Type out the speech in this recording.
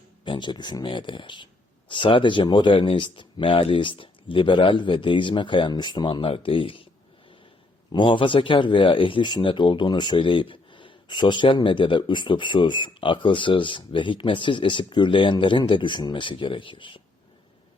Bence düşünmeye değer. Sadece modernist, mealist, liberal ve deizme kayan Müslümanlar değil, muhafazakar veya ehli sünnet olduğunu söyleyip sosyal medyada üslupsuz, akılsız ve hikmetsiz esip gürleyenlerin de düşünmesi gerekir.